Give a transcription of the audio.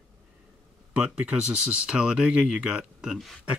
But because this is Talladega, you got the